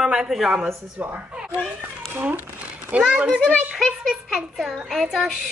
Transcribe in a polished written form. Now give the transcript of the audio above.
My pajamas as well. Mom, look at my Christmas pencil, and it's all